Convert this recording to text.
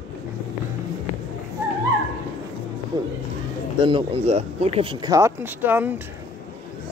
Und dann noch unser Rotkäppchen-Kartenstand.